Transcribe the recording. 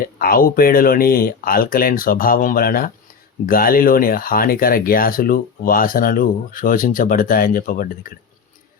ఆవు పేడలోని ఆల్కలైన్ స్వభావం వలన గాలిలోని హానికర గ్యాసులు, వాసనలు శోషించబడతాయని చెప్పబడ్డది ఇక్కడ.